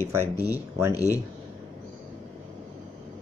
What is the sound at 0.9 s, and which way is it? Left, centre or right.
Speech, centre.